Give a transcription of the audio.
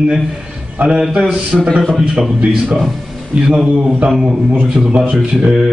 Ale to jest taka kapliczka buddyjska. I znowu tam możecie zobaczyć.